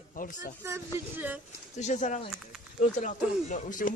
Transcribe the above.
Horsa. Cože za rany? Jo, teda to. No, už.